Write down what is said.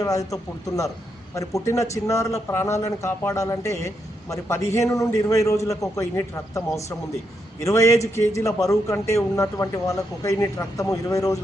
వ్యాధితో పుడుతున్నారు. మరి పుట్టిన చిన్నారుల ప్రాణాలను కాపాడాలంటే మరి 15 నుండి 20 రోజులకు ఒక యూనిట్ రక్తం అవసరం ఉంది. 25 కేజీల బరువు కంటే ఉన్నటువంటి వాళ్ళకు ఒక యూనిట్ రక్తము 20 రోజులు.